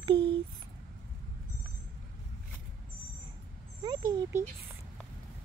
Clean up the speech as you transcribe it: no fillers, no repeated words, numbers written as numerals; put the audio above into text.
Babies. Hi, babies.